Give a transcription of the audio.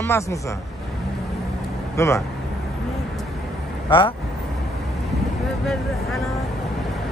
Emasmisan? Nima? Ha? Bir ana.